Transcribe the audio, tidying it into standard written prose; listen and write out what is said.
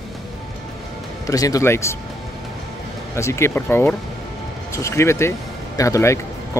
300 likes. Así que por favor, suscríbete, deja tu like.